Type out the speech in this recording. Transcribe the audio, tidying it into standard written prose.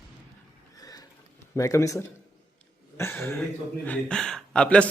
मॅकमी sir, आपल्या.